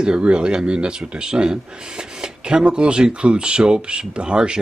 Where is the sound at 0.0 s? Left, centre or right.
Centre.